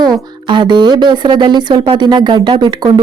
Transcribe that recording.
ಅದೇ ಬೇಸರದಲ್ಲಿ ಸ್ವಲ್ಪ ದಿನ ಗಡ್ಡ ಬಿಟ್ಕೊಂಡು.